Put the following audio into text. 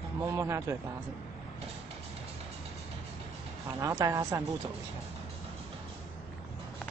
摸摸它嘴巴什么。好，然后带它散步走一下。